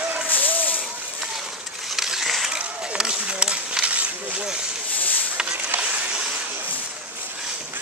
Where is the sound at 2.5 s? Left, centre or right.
Centre.